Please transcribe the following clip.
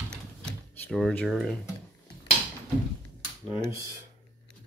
Storage area. Nice.